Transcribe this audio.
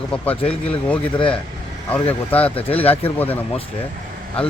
ಪಾಪ ಜೈಲ್ಗಿಲ್ಗೆ ಹೋಗಿದ್ರೆ ಅವ್ರಿಗೆ ಗೊತ್ತಾಗುತ್ತೆ. ಜೈಲಿಗೆ ಹಾಕಿರ್ಬೋದೇನೋ ಮೋಸ್ಟ್ಲಿ ಅಲ್ಲಿ.